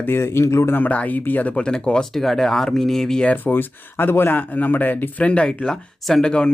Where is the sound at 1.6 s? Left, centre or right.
Left.